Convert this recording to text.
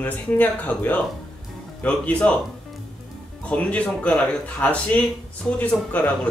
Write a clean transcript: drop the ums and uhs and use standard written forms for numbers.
생략하고요. 여기서 검지손가락에서 다시 소지손가락으로.